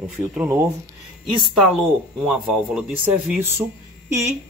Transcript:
Um filtro novo, instalou uma válvula de serviço e